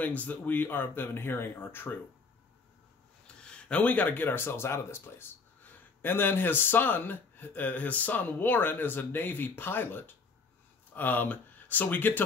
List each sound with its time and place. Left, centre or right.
0.0 s speech: left
3.4 s speech: centre